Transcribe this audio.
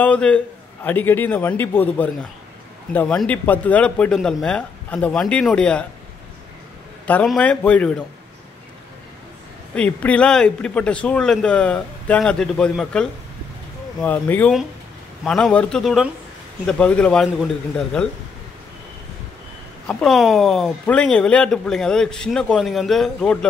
அதாவது அடிக்கடி இந்த வண்டி போகுது பாருங்கள். இந்த வண்டி 10 தடவை போயிட்டு வந்தாலுமே அந்த வண்டியினுடைய தரமே போய்விடும். இப்படிப்பட்ட சூழலில் இந்த தேங்காய்த்திட்டு பகுதி மக்கள் மிகவும் மன வருத்தத்துடன் இந்த பகுதியில் வாழ்ந்து கொண்டிருக்கின்றார்கள். அப்புறம் பிள்ளைங்க, விளையாட்டு பிள்ளைங்க, அதாவது சின்ன குழந்தைங்க வந்து ரோட்டில்.